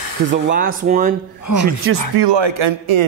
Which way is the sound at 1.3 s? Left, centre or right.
Left.